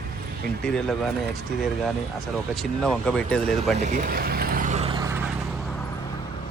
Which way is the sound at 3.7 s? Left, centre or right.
Right.